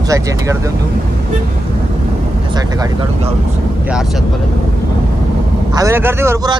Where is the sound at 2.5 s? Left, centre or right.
Centre.